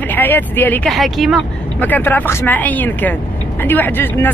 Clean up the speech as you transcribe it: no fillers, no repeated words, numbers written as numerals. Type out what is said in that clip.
في الحياة ديالي كحكيمه ما كنترافقش مع اي كان. عندي واحد جوج الناس.